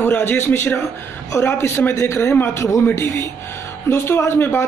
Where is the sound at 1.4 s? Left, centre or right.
Left.